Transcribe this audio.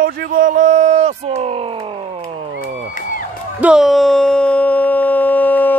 De golaço! Gol!